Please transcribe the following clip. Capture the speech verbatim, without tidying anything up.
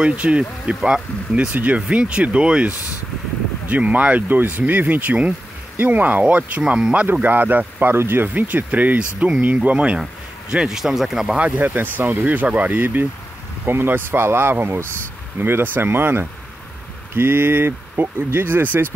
Noite e nesse dia vinte e dois de maio de dois mil e vinte e um e uma ótima madrugada para o dia vinte e três, domingo amanhã. Gente, estamos aqui na barragem de retenção do Rio Jaguaribe. Como nós falávamos no meio da semana, que o dia dezesseis